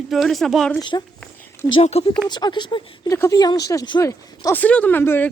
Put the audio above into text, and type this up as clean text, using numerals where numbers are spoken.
Öylesine bağırdı işte. Cam kapıyı kapatmış arkadaşlar, bir de kapıyı yanlış açmış şöyle. Asılıyordum ben böyle.